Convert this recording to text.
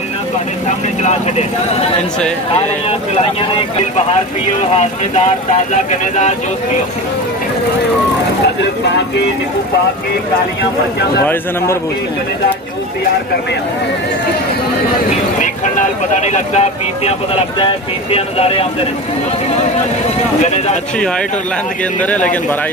इनसे। भाई से नंबर पूछते हैं। पता नहीं लगता, पीतियां पता लगता है, पीतियां नजारे आते हैं। अच्छी हाइट और लेंथ के अंदर है, लेकिन भराई।